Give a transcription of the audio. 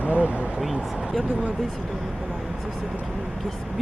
Народна українська. Я думаю, День Святого Миколая. Це все-таки, ну, якийсь.